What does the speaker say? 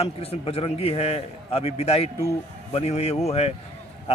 रामकृष्ण बजरंगी है, अभी विदाई 2 बनी हुई है वो है।